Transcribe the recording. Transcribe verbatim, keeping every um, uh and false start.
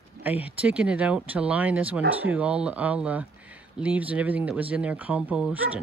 I had taken it out to line this one too, all, all the leaves and everything that was in there, compost and